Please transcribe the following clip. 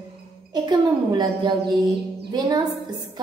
එකම මූලද්‍රව්‍යයේ වෙනස්.